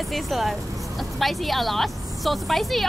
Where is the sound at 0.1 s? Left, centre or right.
Centre.